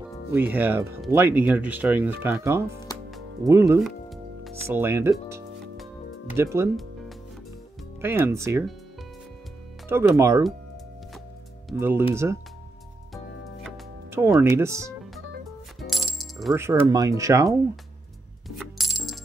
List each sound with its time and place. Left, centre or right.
0.3 s speech: centre
3.8 s speech: centre
8.0 s speech: centre
9.8 s speech: centre
11.7 s speech: centre
14.1 s speech: centre
15.9 s coin: centre
18.6 s coin: centre